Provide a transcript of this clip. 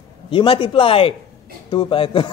You multiply 2 plus 2.